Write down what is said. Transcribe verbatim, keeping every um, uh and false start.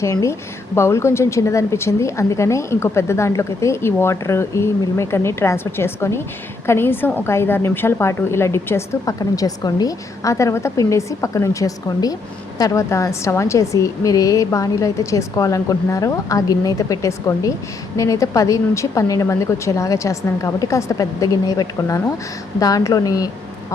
చేయండి. బౌల్ కొంచెం చిన్నదనిపించింది, అందుకనే ఇంకో పెద్ద దాంట్లోకి అయితే ఈ వాటర్, ఈ మిల్ మేకర్ని ట్రాన్స్ఫర్ చేసుకొని కనీసం ఒక ఐదారు నిమిషాల పాటు ఇలా డిప్ చేస్తూ పక్కన ఉంచేసుకోండి. ఆ తర్వాత పిండేసి పక్కన ఉంచేసుకోండి. తర్వాత స్టవ్ ఆన్ చేసి మీరు ఏ బాణీలో అయితే చేసుకోవాలనుకుంటున్నారో ఆ గిన్నె అయితే పెట్టేసుకోండి. నేనైతే పది నుంచి పన్నెండు మందికి వచ్చేలాగా చేస్తున్నాను కాబట్టి కాస్త పెద్ద గిన్నె పెట్టుకున్నాను. దాంట్లోని.